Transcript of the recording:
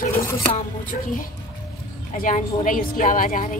ये देखो शाम हो चुकी है, अजान हो रही, उसकी आवाज़ आ रही।